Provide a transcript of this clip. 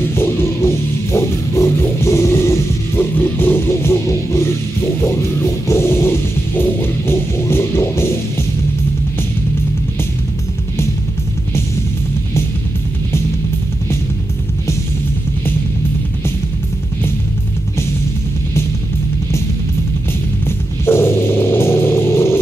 (no speech)